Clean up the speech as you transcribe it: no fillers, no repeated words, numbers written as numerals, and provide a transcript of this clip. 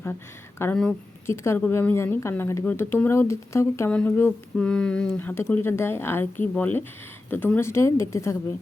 কারণ ও চিৎকার করবে আমি জানি, কান্নাকাটি করবে। তো তোমরাও দেখতে থাকো কেমনভাবে ও হাতে খড়িটা দেয় আর কি বলে, তো তোমরা সেটাই দেখতে থাকবে।